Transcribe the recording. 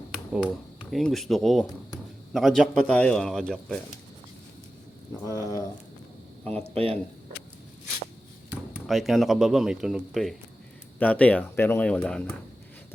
Oh, yan yung gusto ko. Naka-jack pa tayo, ah. Naka-jack pa yan. Naka-angat pa yan. Kahit nga nakababa, may tunog pa eh. Dati ah, pero ngayon wala na.